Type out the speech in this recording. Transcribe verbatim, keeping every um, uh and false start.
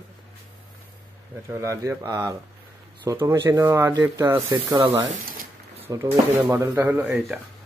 এটা হলো আরডিএফ। আর ছোটো মেশিনেও আরডিএফটা সেট করা যায়। ছোটো মেশিনের মডেলটা হলো এইটা।